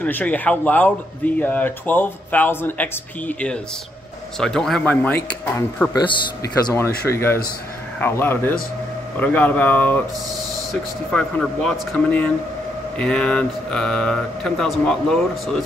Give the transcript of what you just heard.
I'm going to show you how loud the 12,000 XP is. So I don't have my mic on purpose because I want to show you guys how loud it is. But I've got about 6,500 watts coming in and 10,000 watt load, so it's